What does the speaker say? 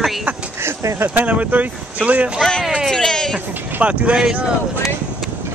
Three. Paint number 3, Shalia? Flying for 2 days. 5, 2 days.